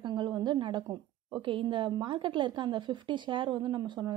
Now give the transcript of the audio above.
வந்து நடக்கும். ஓகே, இந்த மார்க்கெட்டில் இருக்க அந்த 50 ஷேர் வந்து நம்ம சொன்னோம்.